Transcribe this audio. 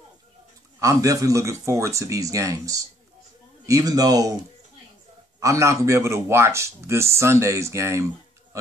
I'm definitely looking forward to these games. Even though I'm not going to be able to watch this Sunday's game.